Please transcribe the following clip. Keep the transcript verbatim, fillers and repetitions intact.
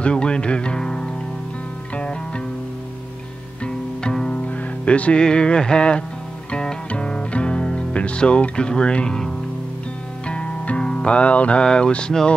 Winter. This here hat been soaked with rain, piled high with snow.